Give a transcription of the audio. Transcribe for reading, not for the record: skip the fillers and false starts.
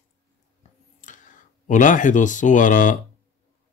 ألاحظ الصور.